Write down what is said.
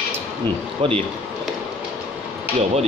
พอดี เปรี้ยวพอดี